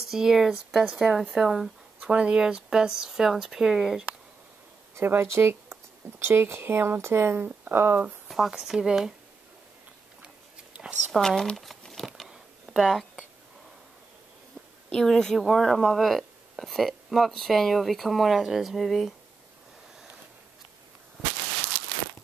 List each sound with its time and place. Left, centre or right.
0.1 s speech: centre
4.9 s speech: right
8.3 s speech: centre
10.2 s biting: centre
11.1 s speech: centre
12.2 s a sound: centre
14.9 s speech: centre